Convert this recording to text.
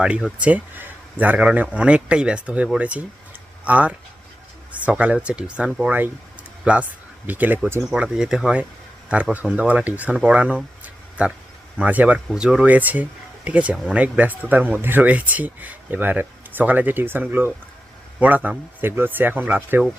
বাড়ি হচ্ছে, যার কারণে অনেকটাই ব্যস্ত হয়ে পড়েছি। আর সকালে হচ্ছে টিউশন পড়াই, প্লাস বিকেলে কোচিং পড়াতে যেতে হয়, তারপর সন্ধ্যাবেলা টিউশন পড়ানো, তার মাঝে আবার পুজো রয়েছে, ঠিক আছে, অনেক ব্যস্ততার মধ্যে রয়েছি। এবার সকালে যে টিউশনগুলো পড়াতাম সেগুলো হচ্ছে এখন রাত্রেও।